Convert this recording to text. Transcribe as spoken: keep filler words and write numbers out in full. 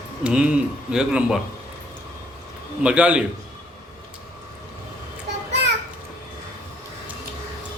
हम्म, एक नंबर, मजा आली.